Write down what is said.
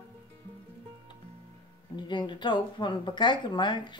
En die denkt het ook, van bekijk het maar, ik